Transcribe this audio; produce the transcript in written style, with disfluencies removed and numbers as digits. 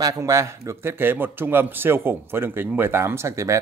303 được thiết kế một trung âm siêu khủng với đường kính 18 cm.